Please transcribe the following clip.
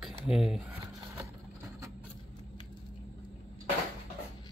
Okay.